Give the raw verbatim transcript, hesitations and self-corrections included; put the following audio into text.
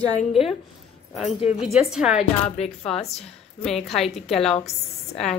जाएंगे। And we just had our breakfast. मैं खाई थी केलॉग्स।